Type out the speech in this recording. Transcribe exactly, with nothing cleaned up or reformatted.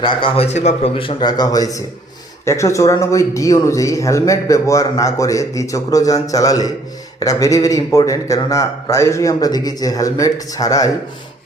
রাখা হয়েছে বা প্রভিশন রাখা হয়েছে। একশো চৌরানব্বই ডি অনুযায়ী হেলমেট ব্যবহার না করে দ্বিচক্রযান চালালে, এটা very very important, কেননা প্রায়শই আমরা দেখি যে হেলমেট ছাড়াই।